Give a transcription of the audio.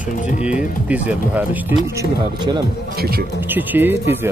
3-cü il dizel mühərrikdir. 2 mühərrik eləmi? 2-2. 2-2 dizel.